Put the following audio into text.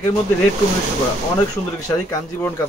এর মধ্যে red combination করা অনেক সুন্দর একটি শাড়ি, কাঞ্জিভরম কাজ।